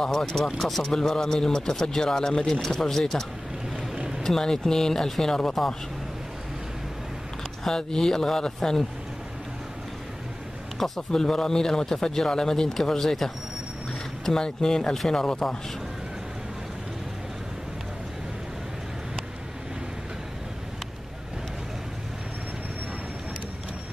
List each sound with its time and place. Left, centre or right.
0.0 s speech: centre
0.6 s speech: centre
0.8 s speech: centre
3.9 s vehicle: centre
4.2 s speech: centre
7.6 s speech: centre
11.0 s speech: centre